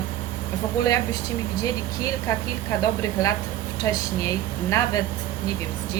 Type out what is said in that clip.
W ogóle jakbyście mi widzieli kilka, kilka dobrych lat wcześniej, nawet, nie wiem, z